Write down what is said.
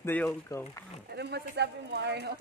Dayaw ka. Ano masasabi mo, Aryo?